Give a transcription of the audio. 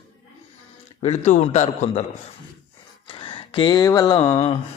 వెళుతూ ఉంటారు కొందరు. కేవలం.